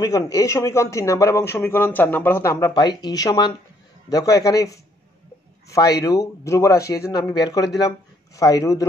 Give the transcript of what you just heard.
এই সমীকরণ 3 নম্বর এবং সমীকরণ 4 নম্বর হতে আমরা পাই ই সমান, দেখো এখানে ফাইরু ধ্রুব রাশি, এই জন্য আমি বের করে দিলাম ফাইরু।